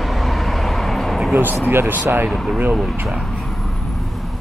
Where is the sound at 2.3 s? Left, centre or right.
Centre.